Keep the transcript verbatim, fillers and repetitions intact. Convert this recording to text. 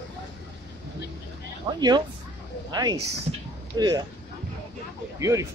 Coño. Nice. Look at that. Beautiful.